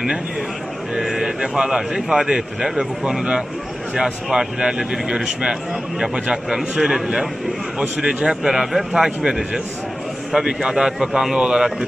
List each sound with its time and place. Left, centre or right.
1.0 s speech: centre
8.3 s speech: centre